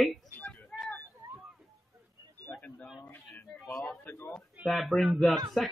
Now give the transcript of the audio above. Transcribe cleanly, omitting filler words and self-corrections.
Second down and 12 to go. That brings up second.